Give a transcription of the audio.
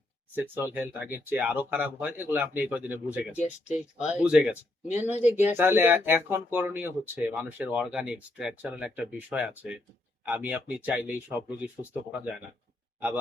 Sexual health আগের চেয়ে আরো খারাপ হয়, এগুলো আপনি এই কয়দিনে বুঝে গেছেন। গ্যাস্ট্রিক হয়। বুঝে গেছেন। মেন হয় যে গ্যাস্ট্রিক। তাহলে এখন করণীয় হচ্ছে, মানুষের অর্গানিক স্ট্রাকচারাল একটা বিষয় আছে, আমি আপনি চাইলেই সব রোগী সুস্থ করা যায় না। আবার।